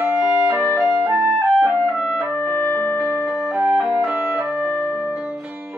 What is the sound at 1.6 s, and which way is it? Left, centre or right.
Music, centre.